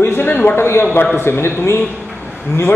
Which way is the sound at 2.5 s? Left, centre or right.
Left.